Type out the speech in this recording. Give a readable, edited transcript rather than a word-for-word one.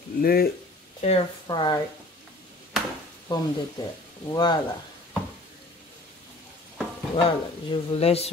Le air fry pomme de terre. Voilà. Voilà, je vous laisse.